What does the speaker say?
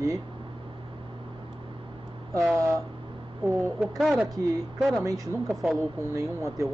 O cara que claramente nunca falou com nenhum ateu.